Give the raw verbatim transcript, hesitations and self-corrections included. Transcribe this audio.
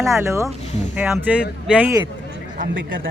आलो. हे आमचे व्याही आहेत आंबेकर.